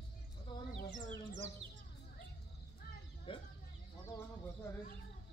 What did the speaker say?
Wakawana gwasha rere mudhara? Eh? Wakawana gwasha rere?